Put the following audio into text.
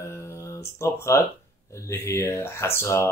طبخت اللي هي حساء.